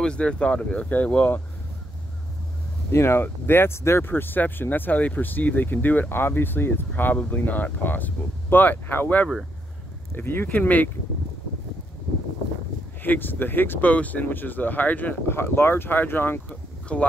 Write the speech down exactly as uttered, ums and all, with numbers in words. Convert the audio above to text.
Was their thought of it, okay? Well, you know, that's their perception. That's how they perceive they can do it. Obviously, it's probably not possible. But, however, if you can make Higgs, the Higgs boson, which is the hydron, Large Hadron Collider,